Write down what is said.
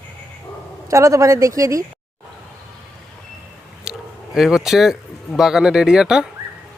চলো তোমাদের দেখিয়ে দিই। এই হচ্ছে বাগানের এরিয়াটা।